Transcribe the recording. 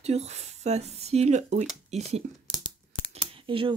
Facile, oui, ici. Et je